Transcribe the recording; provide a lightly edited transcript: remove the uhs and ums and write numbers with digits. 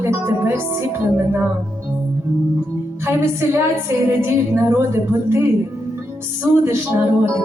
Тебе всі племена. Хай веселяться і радіють народи, бо ти судиш народи.